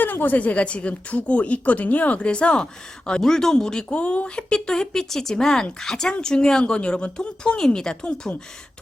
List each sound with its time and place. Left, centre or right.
0.0 s a woman's voice: left; by 3.8 s centre
3.8 s speech: left